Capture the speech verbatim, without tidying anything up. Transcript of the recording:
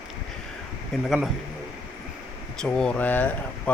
പിന്നെ കണ്ടോ, ചോറ്.